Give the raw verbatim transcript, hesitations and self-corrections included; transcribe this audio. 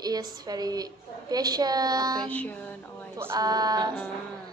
Is very patient, Patient. Oh, I to see. Us. Uh-uh.